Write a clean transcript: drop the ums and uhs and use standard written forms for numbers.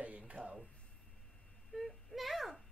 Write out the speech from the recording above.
And Co. No.